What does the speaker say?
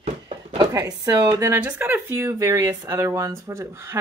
Okay, so then I just got a few various other ones. I